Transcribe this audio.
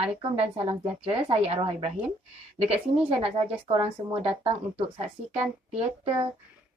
Assalamualaikum dan salam sejahtera. Saya Arwah Ibrahim. Dekat sini saya nak suggest korang semua datang untuk saksikan teater.